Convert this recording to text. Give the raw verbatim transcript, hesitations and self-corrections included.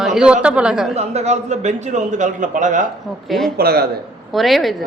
இது ஒத்த பலகை. இது வந்து அந்த காலத்துல பெஞ்சில் வந்து கலட்டின பலகை. ஓகே. முழு பலகை அது. ஒரே இது.